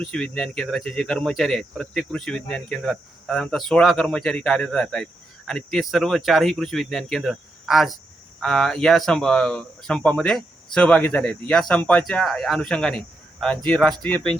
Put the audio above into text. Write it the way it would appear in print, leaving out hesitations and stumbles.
कृषी विज्ञान केंद्राचे जे कर्मचारी आहेत, प्रत्येक कृषी विज्ञान केंद्रात साधारणतः 16 कर्मचारी कार्यरत आहेत आणि ते सर्व चारही कृषी विज्ञान केंद्र आज या संपामध्ये सहभागी झाले आहेत. या संपाच्या अनुषंगाने जी राष्ट्रीय पेन्शन.